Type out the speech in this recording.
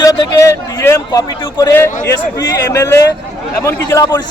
থেকে DM copy two করে SP, MLA, এমনকি জেলা পরিষদ।